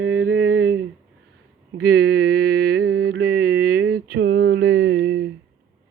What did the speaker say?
গেলে চলে।